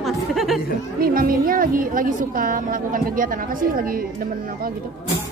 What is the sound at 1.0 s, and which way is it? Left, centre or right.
A woman's voice, right.